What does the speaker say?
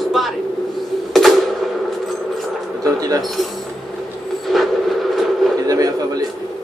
Spotted. Betul mati dah. Kita ambil Alpha balik.